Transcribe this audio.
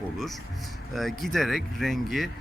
Olur. Giderek rengi